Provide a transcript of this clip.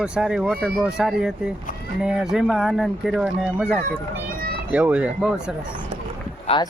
બહુ સારી હોટલ, બહુ સારી હતી ને જેમાં આનંદ કર્યો અને મજા કરી. એવું છે. બહુ સરસ. આ.